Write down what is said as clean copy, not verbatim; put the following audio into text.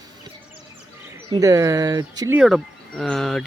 இந்த சில்லியோட.